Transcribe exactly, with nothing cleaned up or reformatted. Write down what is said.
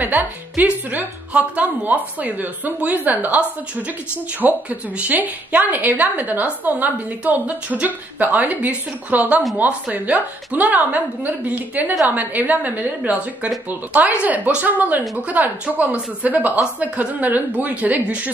Bir sürü haktan muaf sayılıyorsun. Bu yüzden de aslında çocuk için çok kötü bir şey. Yani evlenmeden aslında onlar birlikte olduğunda çocuk ve aile bir sürü kuraldan muaf sayılıyor. Buna rağmen, bunları bildiklerine rağmen evlenmemeleri birazcık garip buldum. Ayrıca boşanmaların bu kadar çok olmasının sebebi aslında kadınların bu ülkede güçlü.